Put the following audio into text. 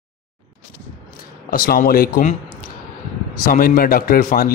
अस्सलाम वालेकुम सामीन, मैं डॉक्टर इरफान।